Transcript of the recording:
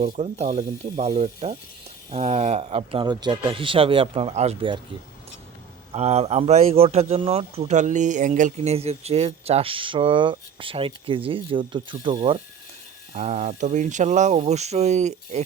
করেন তাহলে কিন্তু ভালো একটা আপনার হচ্ছে একটা হিসাবে আপনার আসবে আর কি। আর আমরা এই ঘরটার জন্য টোটালি অ্যাঙ্গেল কিনেছি হচ্ছে 460 কেজি, যেহেতু ছোটো ঘর। তবে ইনশাল্লাহ অবশ্যই।